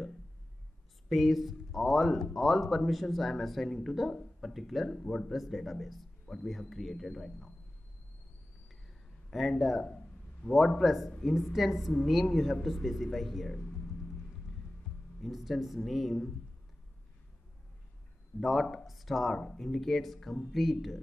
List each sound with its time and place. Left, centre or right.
1.0 s speech: centre
4.9 s speech: centre
5.3 s speech: centre
9.3 s speech: centre
10.4 s a man's voice: left
10.8 s speech: centre
15.2 s speech: centre
18.4 s speech: centre